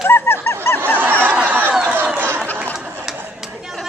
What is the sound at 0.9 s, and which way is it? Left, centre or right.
Snicker, right.